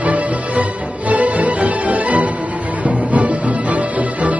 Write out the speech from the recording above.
(no speech)